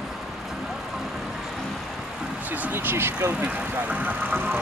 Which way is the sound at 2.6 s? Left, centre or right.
Right.